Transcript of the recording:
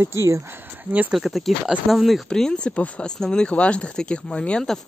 Несколько таких основных принципов, основных важных таких моментов.